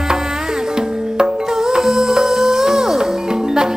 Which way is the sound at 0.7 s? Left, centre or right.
Right.